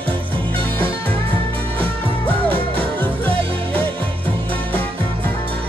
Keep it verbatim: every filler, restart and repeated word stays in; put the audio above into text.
Crazy.